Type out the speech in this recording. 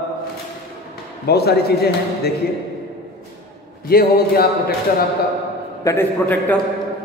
बहुत सारी चीज़ें हैं। देखिए ये हो गया प्रोटेक्टर आपका, that is protector.